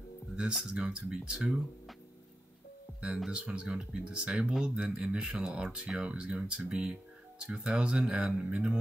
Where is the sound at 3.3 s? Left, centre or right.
Centre.